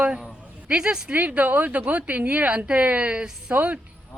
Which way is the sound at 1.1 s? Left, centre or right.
Right.